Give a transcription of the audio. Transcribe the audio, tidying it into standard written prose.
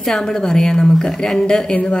Example പറയാം നമുക്ക്. 2 എന്ന്.